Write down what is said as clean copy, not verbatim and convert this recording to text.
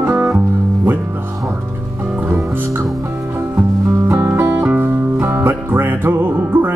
When the heart grows cold. But grant, oh grant.